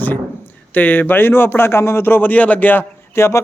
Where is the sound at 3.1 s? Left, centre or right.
Left.